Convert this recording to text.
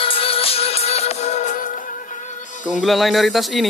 Keunggulan lain dari tas ini